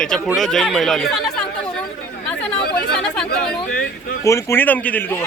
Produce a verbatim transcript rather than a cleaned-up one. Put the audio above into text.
त्याच्या पुढे जैन महिला आली. पोलिसांना सांगतो म्हणून, माझं नाव पोलिसांना सांगतो म्हणून. कोण कुणी धमकी दिली तुम्हाला?